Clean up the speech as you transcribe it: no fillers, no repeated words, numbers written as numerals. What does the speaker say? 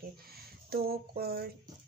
तो।